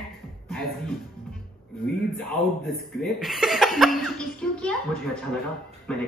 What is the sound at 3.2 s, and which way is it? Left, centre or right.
Speech, centre.